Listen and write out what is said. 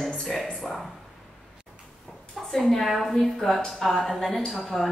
Skirt as well. So now we've got our Ellenna top on.